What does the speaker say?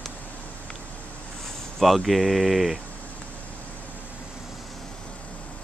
Foggy.